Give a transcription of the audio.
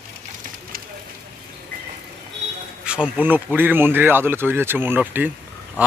সম্পূর্ণ পুরীর মন্দিরের আদলে তৈরি হচ্ছে মণ্ডপটি।